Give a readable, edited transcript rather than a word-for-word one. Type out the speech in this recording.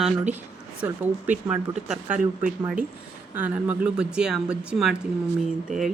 ನೋಡಿ, ಸ್ವಲ್ಪ ಉಪ್ಪಿಟ್ಟು ಮಾಡಿಬಿಟ್ಟು, ತರಕಾರಿ ಉಪ್ಪಿಟ್ಟು ಮಾಡಿ, ನನ್ನ ಮಗಳು ಬಜ್ಜಿ ಬಜ್ಜಿ ಮಾಡ್ತೀನಿ ಮಮ್ಮಿ ಅಂತ ಹೇಳಿ.